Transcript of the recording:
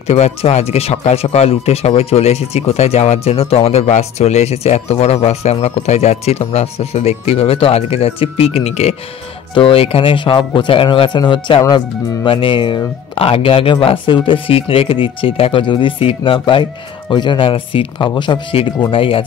দেখতে পাচ্ছ আজকে সকাল সকাল উঠে সবাই চলে এসেছি কোথায় যাওয়ার জন্য। তো আমাদের বাস চলে এসেছে, এত বড় বাসে আমরা কোথায় যাচ্ছি তোমরা আস্তে আস্তে দেখতেই পাবে। তো আজকে যাচ্ছি পিকনিকে। তো এখানে সব গোছানো গাছানো হচ্ছে, আমরা মানে আগে আগে বাসে উঠে সিট রেখে দিচ্ছি। দেখো যদি সিট না পাই, ওই জন্য সিট পাবো, সব সিট গোনাই আছে।